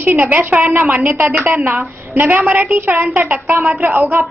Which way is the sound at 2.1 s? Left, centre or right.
Right.